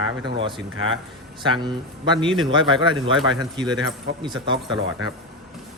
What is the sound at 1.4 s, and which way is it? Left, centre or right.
Speech, centre.